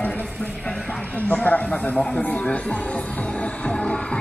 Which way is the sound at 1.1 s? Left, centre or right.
Left.